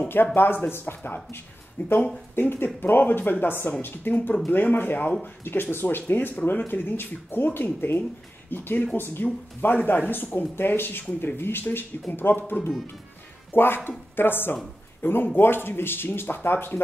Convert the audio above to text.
Que é a base das startups. Então, tem que ter prova de validação de que tem um problema real, de que as pessoas têm esse problema, que ele identificou quem tem e que ele conseguiu validar isso com testes, com entrevistas e com o próprio produto. Quarto, tração. Eu não gosto de investir em startups que ainda